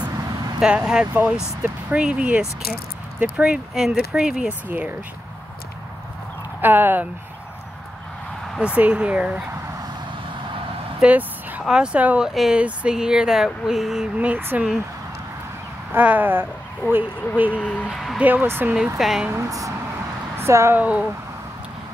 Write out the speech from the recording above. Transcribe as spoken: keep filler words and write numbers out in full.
That had voiced the previous, the pre in the previous years. Um, let's see here. This also is the year that we meet some, uh, we, we deal with some new things. So